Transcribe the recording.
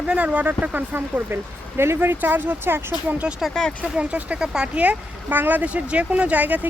আর অর্ডারটা কনফার্ম করবেন। Delivery charge হচ্ছে 150 টাকা। 150 টাকা পাঠিয়ে বাংলাদেশের যে কোনো জায়গা থেকে।